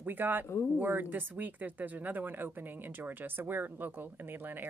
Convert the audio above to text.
We got word this week that there's another one opening in Georgia. So we're local in the Atlanta